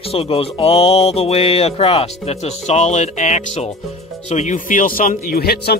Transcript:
Axle goes all the way across. That's a solid axle. So you feel you hit something.